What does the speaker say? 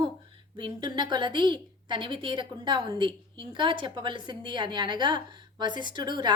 వింటున్న కొలది తనివి తీరకుండా ఉంది. ఇంకా చెప్పవలసింది అని అనగా వశిష్ఠుడు.